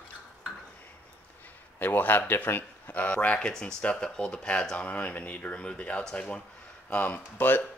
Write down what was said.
They will have different brackets and stuff that hold the pads on. I don't even need to remove the outside one. But